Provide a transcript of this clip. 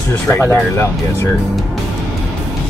Just right there lang. Yes, sir.